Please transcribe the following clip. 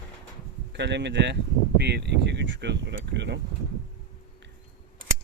Kalemi de 1, 2, 3 göz bırakıyorum.